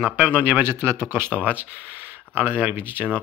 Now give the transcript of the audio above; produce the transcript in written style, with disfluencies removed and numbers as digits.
Na pewno nie będzie tyle to kosztować, ale jak widzicie, no